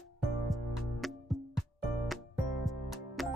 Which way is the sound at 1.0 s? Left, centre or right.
Centre.